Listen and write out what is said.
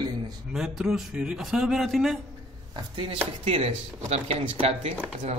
Μέτρο, σφυρί. Αυτό εδώ πέρα τι είναι; Αυτοί είναι σφιχτήρες. Όταν πιάνεις κάτι, κάτσε να